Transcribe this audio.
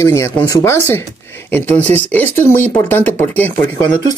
Venía con su base. Entonces esto es muy importante, ¿por qué? Porque cuando tú